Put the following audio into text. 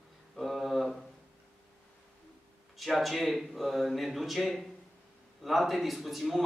Ceea ce ne duce la alte discuții mult.